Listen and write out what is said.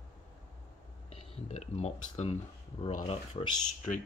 And it mops them right up for a streak